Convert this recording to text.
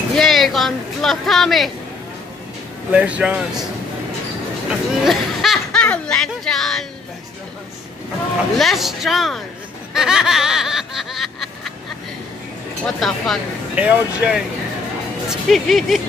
Yeah, con Love Tommy. Les Johns. Les Johns. Les Johns. What the fuck? LJ.